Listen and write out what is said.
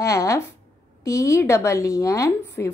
F T E E N.